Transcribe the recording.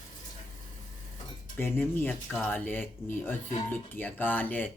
Beni niye gale etmiyor, özürlü diye gale.